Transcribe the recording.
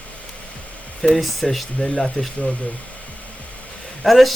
Phoenix seçti. Belli ateşli oldu. Yani.